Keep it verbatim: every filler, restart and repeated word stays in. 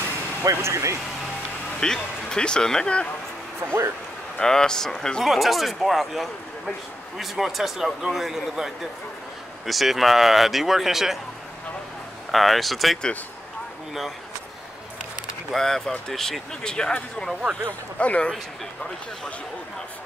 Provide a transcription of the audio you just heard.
Wait, what you gonna eat? Pizza, nigga. From where? Uh, so his boy. We're gonna test this bar out, yo. We just gonna test it out, go in and look like that. To see if my I D work and shit? Alright, so take this. You know. You live out this shit. Nigga, your I D's gonna work. They don't come I know. All they care about you old enough.